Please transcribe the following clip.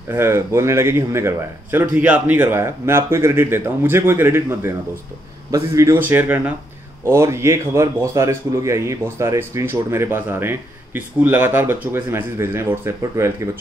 बोलने लगे कि हमने करवाया। चलो ठीक है, आप नहीं करवाया, मैं आपको ही क्रेडिट देता हूँ, मुझे कोई क्रेडिट मत देना दोस्तों। बस इस वीडियो को शेयर करना। और ये खबर बहुत सारे स्कूलों की आई है, बहुत सारे स्क्रीनशॉट मेरे पास आ रहे हैं कि स्कूल लगातार बच्चों को ऐसे मैसेज भेज रहे हैं व्हाट्सएप पर, 12th के बच्चों।